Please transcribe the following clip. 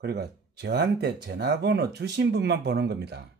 그리고 저한테 전화번호 주신 분만 보는 겁니다.